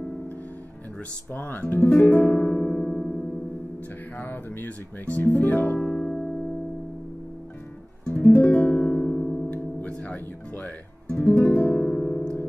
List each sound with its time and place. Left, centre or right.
1.3 s speech: left
2.6 s music: centre
4.2 s speech: left
5.8 s music: centre
8.1 s guitar: left
8.8 s music: centre
9.5 s guitar: left